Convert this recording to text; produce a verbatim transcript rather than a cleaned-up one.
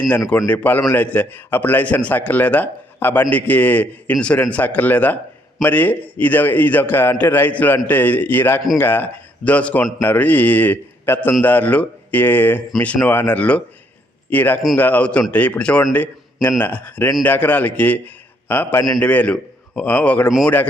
అనుకోండి పొలంలో అయితే అప్పుడు లైసెన్స్ అక్కర్లేదా? ఆ బండికి ఇన్సూరెన్స్ అక్కర్లేదా? మరి ఇది ఇదొక అంటే రైతులు అంటే ఈ రకంగా దోసుకుంటున్నారు ఈ పెత్తందారులు, ఈ మిషన్ ఓనర్లు. ఈ రకంగా అవుతుంటే ఇప్పుడు చూడండి, నిన్న రెండు ఎకరాలకి పన్నెండు వేలు, ఒకడు మూడు ఎకరాలు.